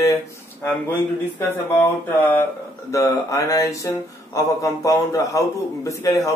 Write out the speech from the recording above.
I'm going to discuss about the ionization of a compound, how to